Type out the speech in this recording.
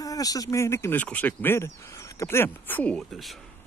Essas merda que não se consegue comer. Capitão, foda-se.